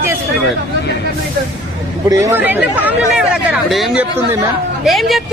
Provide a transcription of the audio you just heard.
చేసుకున్నాం. ఇప్పుడు ఏమంటుంది? రెండు ఫామ్లు ఉన్నాయి మా దగ్గర. ఇప్పుడు ఏం చెప్తుంది మ్యామ్? ఏం చెప్తుంది?